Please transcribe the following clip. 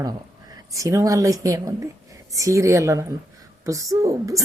సినిమాల్లో ఏముంది, సీరియల్లో నన్ను బుస్సు బుస్సు.